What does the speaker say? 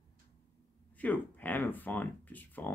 If you're having fun, just follow.